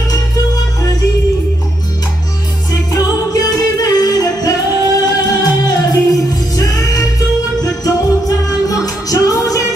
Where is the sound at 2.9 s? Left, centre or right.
Left.